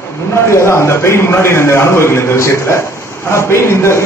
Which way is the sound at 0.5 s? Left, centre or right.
Left.